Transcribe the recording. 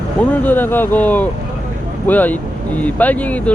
오늘도 내가 그 뭐야 이 빨갱이들.